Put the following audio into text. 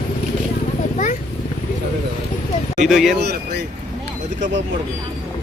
ಇದು ಏನು? ಅದು ಕಬಾಬ್ ಮಾಡ್ಬೋದು.